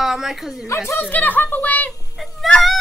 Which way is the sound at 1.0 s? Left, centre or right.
Left.